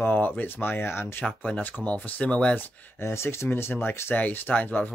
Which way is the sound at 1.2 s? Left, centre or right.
Centre.